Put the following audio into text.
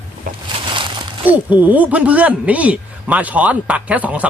โอ้โหเพื่อนๆ นี่ มาช้อนตักแค่2-3